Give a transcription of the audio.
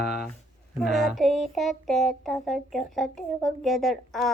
하나, 둘, 셋, 넷, 다섯, 여섯, 일곱, 여덟, 아홉.